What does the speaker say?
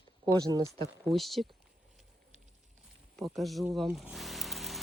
Кожен ось так кущик. Покажу вам.